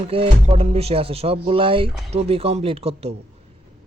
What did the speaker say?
Important বিষয় আছে, সবগুলাই two be complete করতে হবে।